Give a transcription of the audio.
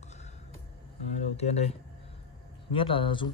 Đấy, đầu tiên đây, nhất là chúng.